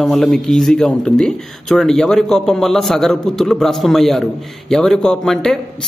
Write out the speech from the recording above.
వల్ల మీకు ఈజీగా ఉంటుంది. చూడండి, ఎవరి కోపం వల్ల సగరపుత్రులు భస్మమయ్యారు? ఎవరి కోపం అంటే